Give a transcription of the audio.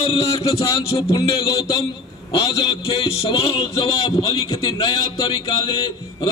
राख्न चाहन्छु पुण्य गौतम। आज केही सवाल जवाब अलिकति नयाँ तरिकाले।